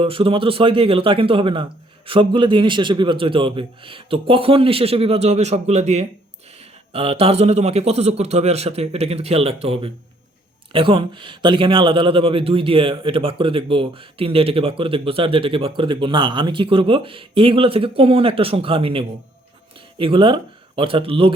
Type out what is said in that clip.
শুধুমাত্র 6 দিয়ে গেল তা কিন্তু হবে না, সবগুলো দিয়ে নিঃশেষে বিভাজ্য হতে হবে। তো কখন নিঃশেষে বিভাজ্য হবে সবগুলো দিয়ে, তার জন্য তোমাকে কত যোগ করতে হবে এর সাথে, এটা কিন্তু খেয়াল রাখতে হবে। এখন তাহলে কি আমি আলাদা আলাদাভাবে 2 দিয়ে এটা ভাগ করে দেখবো, 3 দিয়ে এটাকে ভাগ করে দেখবো, 4 দিয়ে এটাকে ভাগ করে দেখবো? না, আমি কি করব, এইগুলো থেকে কমন একটা সংখ্যা আমি নেব। এগুলার অর্থাৎ।